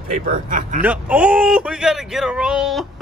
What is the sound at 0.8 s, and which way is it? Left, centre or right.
Speech, centre.